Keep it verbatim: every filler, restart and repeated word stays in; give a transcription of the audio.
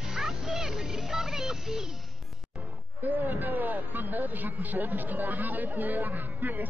Aqui no Discovery Kids. Olha, tem novos episódios do My Little Pony. Pela